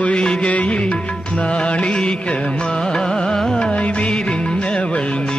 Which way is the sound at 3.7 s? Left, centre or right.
Left.